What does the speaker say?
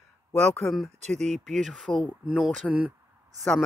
Welcome to the beautiful Nawton summer.